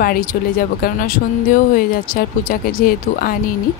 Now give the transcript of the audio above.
বাড়ি চলে যাব, কেননা সন্ধেও হয়ে যাচ্ছে আর পূজাকে যেহেতু আনিনি।